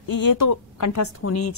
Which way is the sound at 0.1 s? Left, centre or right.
Left.